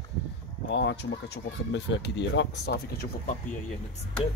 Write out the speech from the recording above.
نتوما كتشوفوا الخدمة فيها كي دايرة صافي، كتشوفوا الطابيه هي هنا تسدات.